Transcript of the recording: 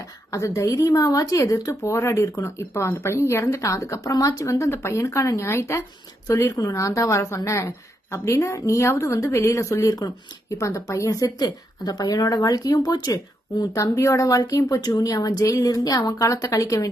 அதை தைரியமாவாச்சும் எதிர்த்து போராடி இருக்கணும். இப்போ அந்த பையன் இறந்துட்டான், அதுக்கப்புறமாச்சும் வந்து அந்த பையனுக்கான நியாயத்தை சொல்லியிருக்கணும். நான் தான் வர சொன்னேன் அப்படின்னு நீயாவது வந்து வெளியில சொல்லியிருக்கணும். இப்ப அந்த பையன் செத்து அந்த பையனோட வாழ்க்கையும் போச்சு, உன் தம்பியோட வாழ்க்கையும் போச்சு. நீ அவன் ஜெயில இருந்தே அவன் காலத்தை கழிக்க வேண்டிய.